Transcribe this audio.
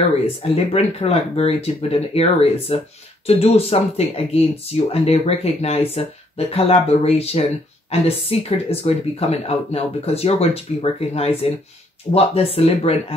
Aries. A Libran collaborated with an Aries to do something against you, and they recognize the collaboration, and the secret is going to be coming out now because you're going to be recognizing what this Libran